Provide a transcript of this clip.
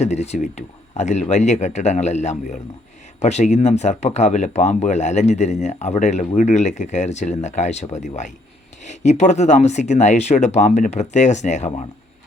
തിരിച്ചു വിറ്റു. അതിൽ വലിയ കെട്ടിടങ്ങളെല്ലാം ഉയർന്നു. പക്ഷേ ഇന്നും സർപ്പക്കാവിലെ പാമ്പുകൾ അലഞ്ഞു തിരിഞ്ഞ് അവിടെയുള്ള വീടുകളിലേക്ക് കയറി ചെല്ലുന്ന കാഴ്ച പതിവായി. ഇപ്പുറത്ത് താമസിക്കുന്ന ഐഷയുടെ പാമ്പിന് പ്രത്യേക സ്നേഹമാണ്.